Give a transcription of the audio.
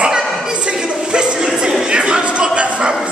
He's taking a piss. Yeah, man's got that, fam.